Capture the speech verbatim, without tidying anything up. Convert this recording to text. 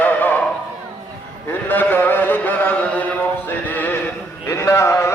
إنا كذلك نجزي المحسنين. إن هذا.